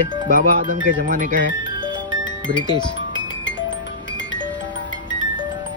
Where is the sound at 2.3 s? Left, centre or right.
Centre.